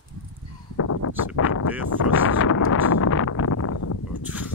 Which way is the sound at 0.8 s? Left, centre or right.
Left.